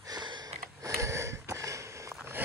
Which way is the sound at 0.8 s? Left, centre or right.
Right.